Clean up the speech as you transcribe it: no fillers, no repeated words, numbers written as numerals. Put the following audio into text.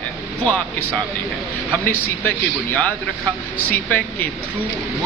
वो आपके सामने है। हमने सीपैक की बुनियाद रखा, सीपैक के थ्रू।